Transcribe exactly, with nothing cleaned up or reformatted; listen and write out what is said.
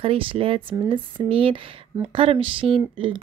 قريشلات من السمين مقرمشين.